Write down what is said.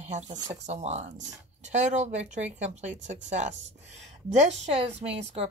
I have the Six of Wands. Total victory, complete success. This shows me,